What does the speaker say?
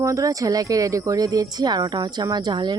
বন্ধুরা, ছেলেকে রেডি করে দিয়েছি। আর ওটা হচ্ছে আমার জালের।